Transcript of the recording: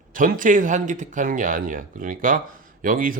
전체에서 한 개 택하는 게 아니야. 그러니까 여기서.